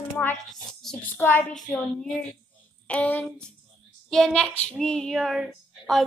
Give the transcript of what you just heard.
Like, subscribe if you're new, and yeah, next video I